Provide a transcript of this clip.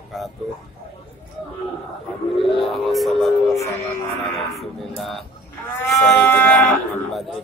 Wabarakatuh. Alhamdulillah wassalatu wassalamu ala Rasulillah Sayyidina Muhammad.